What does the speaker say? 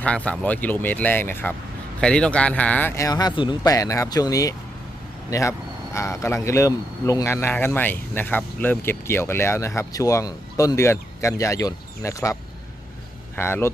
ทาง 300 กิโลเมตรแรกนะครับ ใครที่ต้องการหา L5018 นะครับ ช่วงนี้ นะครับ กำลังจะเริ่มลงงานนากันใหม่นะครับ เริ่มเก็บเกี่ยวกันแล้วนะครับ ช่วงต้นเดือนกันยายนนะครับ หารถ